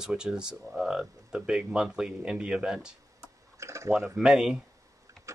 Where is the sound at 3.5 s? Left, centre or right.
Right.